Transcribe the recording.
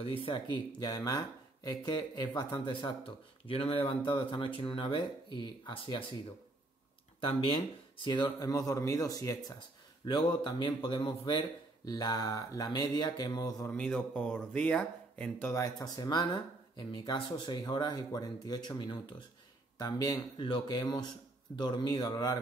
Dice aquí y además es que es bastante exacto. Yo no me he levantado esta noche ni una vez y así ha sido. También si hemos dormido siestas. Luego también podemos ver la media que hemos dormido por día en toda esta semana, en mi caso 6 horas y 48 minutos. También lo que hemos dormido a lo largo